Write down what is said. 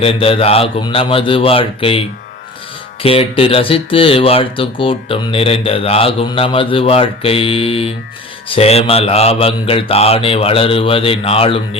நிறைந்ததாகும் நமது வாழ்க்கை. கேட்டு ரசித்து வாழ்த்தும் கூட்டம் நிறைந்ததாகும் நமது வாழ்க்கை. சேம லாபங்கள் தானே வளருவதை நாளும்.